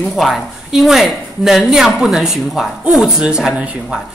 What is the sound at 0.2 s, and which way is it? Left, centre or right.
A man's voice, centre.